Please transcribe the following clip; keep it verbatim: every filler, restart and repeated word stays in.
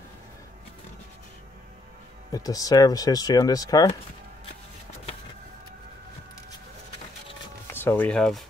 With the service history on this car. So we have